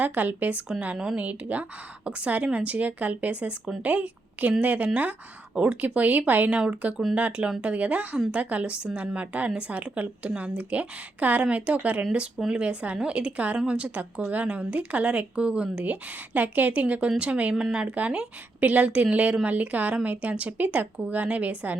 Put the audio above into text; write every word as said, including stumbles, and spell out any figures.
కలిపేసుకున్నాను నీట్గా. ఒకసారి మంచిగా కలిపేసేసుకుంటే కింద ఏదైనా ఉడికిపోయి పైన ఉడకకుండా అట్లా ఉంటుంది కదా, అంతా కలుస్తుంది అనమాట. అన్నిసార్లు కలుపుతున్నా అందుకే. కారం అయితే ఒక రెండు స్పూన్లు వేసాను. ఇది కారం కొంచెం తక్కువగానే ఉంది, కలర్ ఎక్కువగా ఉంది. లక్కీ అయితే ఇంకా కొంచెం వేయమన్నాడు, కానీ పిల్లలు తినలేరు మళ్ళీ కారం అయితే అని చెప్పి తక్కువగానే వేసాను.